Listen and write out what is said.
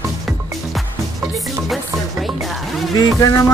Super Serena. Hindi ka naman.